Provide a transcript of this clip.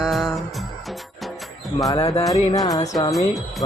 మాలధారి నా స్వామి.